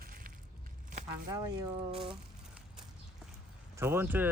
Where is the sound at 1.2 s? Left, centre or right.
Centre.